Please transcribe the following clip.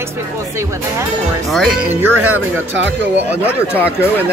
Next week we'll see what they have for us. All right, and you're having a taco, another taco, and